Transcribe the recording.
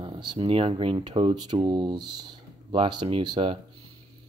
Some neon green toadstools, Blastomussa.